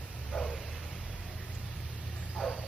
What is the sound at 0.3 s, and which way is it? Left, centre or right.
Bow-wow, centre.